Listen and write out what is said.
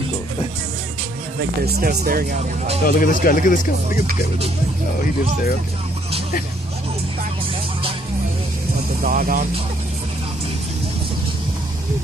Like they're still staring at it. Like, Oh, look at this guy! Look at this guy! Look at this guy with the, oh, he lives there. Okay. With the dog on.